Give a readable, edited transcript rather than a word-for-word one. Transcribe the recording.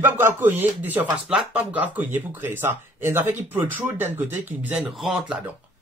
Pa pou kapav kogne de sirfas plat, pa pou kapav kogne pou kree sa. Enn zafer ki protrude dan enn kote, ki bizin rant ladan.